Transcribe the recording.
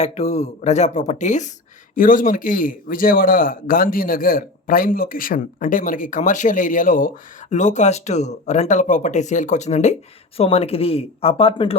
Back to Raza Properties. ఈరోజు మనకి Vijayawada Gandhinagar prime location, అంటే మనకి కమర్షియల్ ఏరియాలో లో cost rental property సేల్కి వచ్చిందండి. సో మనకి ఇది అపార్ట్మెంట్లో.